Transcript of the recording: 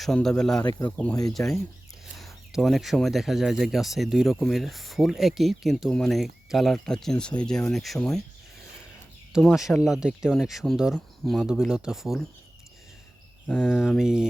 সন্ধ্যাবেলা আরেক রকম হয়ে যায়। তো অনেক সময় দেখা যায় যে গাছে দুই রকমের ফুল একই, কিন্তু মানে কালারটা চেঞ্জ হয়ে যায় অনেক সময়। তো মাশাআল্লাহ দেখতে অনেক সুন্দর মাধবীলতা ফুল। আমি।